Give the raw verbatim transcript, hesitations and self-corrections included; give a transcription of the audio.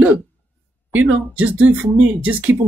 Look, you know, just do it for me. Just keep on.